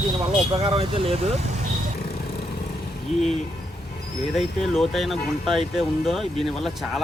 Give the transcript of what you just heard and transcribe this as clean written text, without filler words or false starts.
దీనివల్ల ఉపకారం అయితే లేదు. ఈ ఏదైతే లోతైన గుంట అయితే ఉందో దీనివల్ల చాలా.